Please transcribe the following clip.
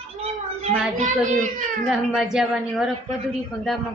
મા દીકરીઓ ગામમાં જવાની હરખ પદુડી, પણ ગામમાં.